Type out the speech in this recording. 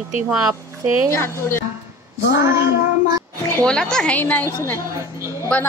हूँ आपसे। खोला तो है ही ना इसने बना।